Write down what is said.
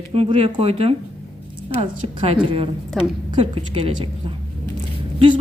Bunu buraya koydum. Azıcık kaydırıyorum. Tamam. 43 gelecek bu da. Düz.